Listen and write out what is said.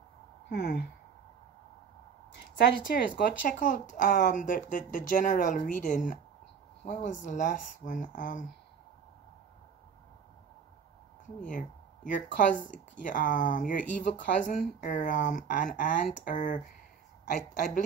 Sagittarius, go check out the general reading. What was the last one? Come here. Your cousin, your evil cousin, or an aunt, or I believe.